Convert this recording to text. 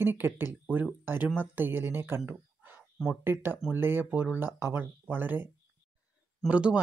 അഗ്നിക്കെട്ടിൽ ഒരു അരുമത്തെയ്യലിനെ കണ്ടു. മൊട്ടിട്ട മുല്ലയെപ്പോലുള്ള അവൾ വളരെ മൃദുവായി.